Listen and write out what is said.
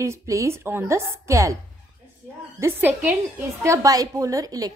Is placed on the scalp. The second is the bipolar electrode.